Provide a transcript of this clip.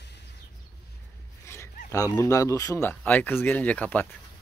Tamam, bunlar dursun da ay kız gelince kapat.